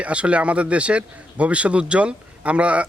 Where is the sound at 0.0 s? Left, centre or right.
Right.